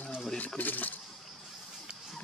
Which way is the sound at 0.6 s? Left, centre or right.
Left.